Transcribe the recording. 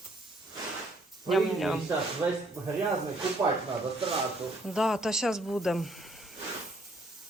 Ням-ням. Сейчас весь грязный, купать надо сразу. Да, та зараз будемо.